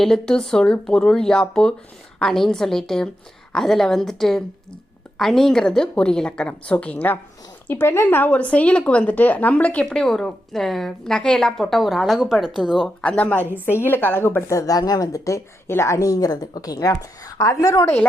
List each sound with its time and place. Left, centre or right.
0.0 s a woman's voice: centre
7.7 s a woman's voice: left; by 12.8 s centre
12.8 s speech: centre; by 17.9 s left